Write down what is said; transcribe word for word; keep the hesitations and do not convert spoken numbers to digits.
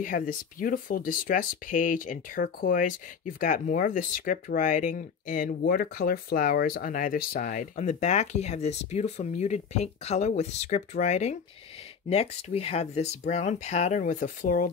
You have this beautiful distressed page in turquoise. You've got more of the script writing and watercolor flowers on either side. On the back, you have this beautiful muted pink color with script writing. Next, we have this brown pattern with a floral